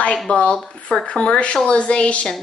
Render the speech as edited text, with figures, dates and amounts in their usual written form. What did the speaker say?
Light bulb for commercialization.